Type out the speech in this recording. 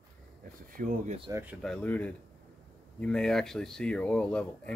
If the fuel gets extra diluted, you may actually see your oil level